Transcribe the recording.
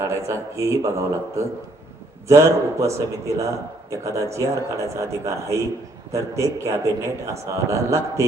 काढायचा हेही बघावं लागतं. जर उपसमितीला एखादा GR काढायचा अधिकार आहे तर ते कॅबिनेट असायला लागते.